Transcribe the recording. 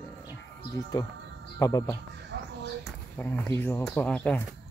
Dito, pababa. Parang hilo ko ata.